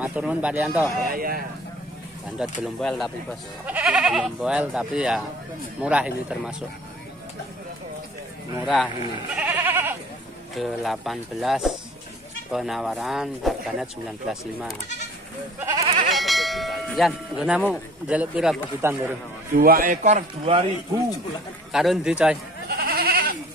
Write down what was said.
Matur nuwun, Pak Rianto. Ya. Bandot belum poel tapi, Bos. Belum poel tapi ya murah ini termasuk. Murah ini. 18 penawaran, harganya 19.5. Yan, nggonamu njaluk pira pebutan loro? Dua ekor 2000. Karo ndi, coy?